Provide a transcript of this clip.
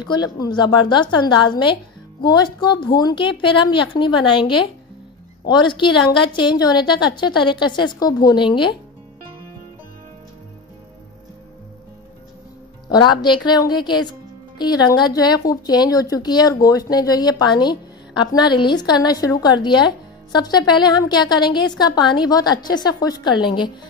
बिल्कुल ज़बरदस्त अंदाज में गोश्त को भून के फिर हम यखनी बनाएंगे और इसकी रंगत चेंज होने तक अच्छे तरीके से इसको भूनेंगे। और आप देख रहे होंगे कि इसकी रंगत जो है खूब चेंज हो चुकी है और गोश्त ने जो ये पानी अपना रिलीज़ करना शुरू कर दिया है। सबसे पहले हम क्या करेंगे, इसका पानी बहुत अच्छे से खुश्क कर लेंगे।